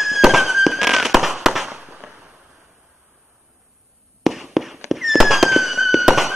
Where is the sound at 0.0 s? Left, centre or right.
Centre.